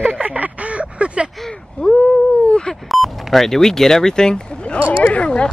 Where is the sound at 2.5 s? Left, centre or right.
Left.